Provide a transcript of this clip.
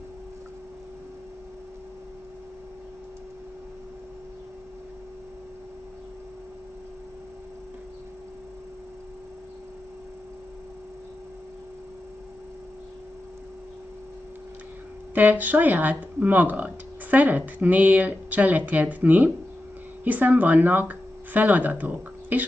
Te saját magad szeretnél cselekedni, hiszen vannak feladatok, és